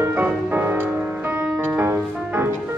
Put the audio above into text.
(no speech)